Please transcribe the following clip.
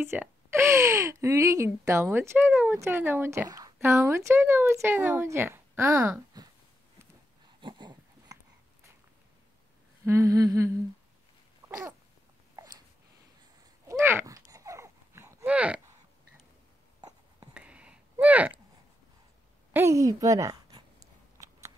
좋아. 우리 애기 너무 좋아, 너무 좋아, 너무 좋아. 너무 좋아, 너무 좋아, 너무 좋아. 어. 나, 나, 나. 아이고, 이뻐라.